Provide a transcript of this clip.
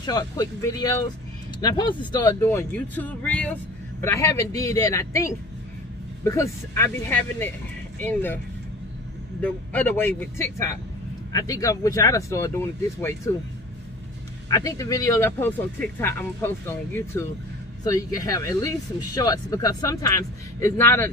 Short, quick videos. And I'm supposed to start doing YouTube Reels, but I haven't did that. And I think because I be having it in the other way with TikTok, I think I wish I'd have started doing it this way too. I think the videos I post on TikTok, I'm gonna post on YouTube, so you can have at least some shorts, because sometimes it's not